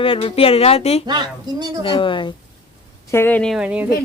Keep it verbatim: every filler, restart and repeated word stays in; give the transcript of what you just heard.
ไปเปลี่ยนได้ติ ละกินนี่ลูก เลย ใช่เลยนี่วันนี้คือ